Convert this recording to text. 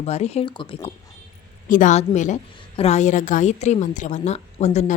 ಬಾರಿ ಹೇಳ್ಕೋಬೇಕು. ಇದಾದಮೇಲೆ ರಾಯರ ಗಾಯತ್ರಿ ಮಂತ್ರವನ್ನು ಒಂದು.